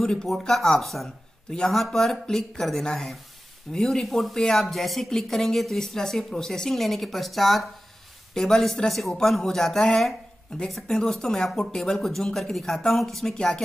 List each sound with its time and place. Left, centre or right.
0.0 s speech: centre